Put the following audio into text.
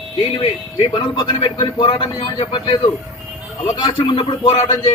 దీన్ని మీ పనులు పక్కన పెట్టుకొని పోరాటం చేయమని చెప్పట్లేదు. అవకాశం ఉన్నప్పుడు పోరాటం చేయండి.